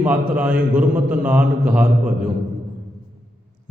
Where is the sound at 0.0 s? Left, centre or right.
Centre.